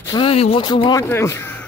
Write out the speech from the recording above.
Hey, what you watching?